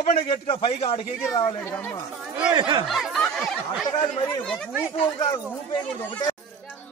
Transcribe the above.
గట్టిగా పైగా ఆడికి రావాలి అమ్మ. అట్ట కాదు మరి, ఒక ఊపు కాదు, ఊపేయకూడదు ఒకటే.